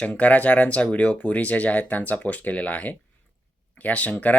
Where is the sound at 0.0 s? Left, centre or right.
Left.